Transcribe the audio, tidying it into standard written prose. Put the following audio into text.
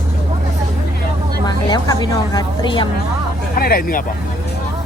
มาแล้วค่ะพี่น้องค่ะ เตรียม ข้างในได้เนื้อบ่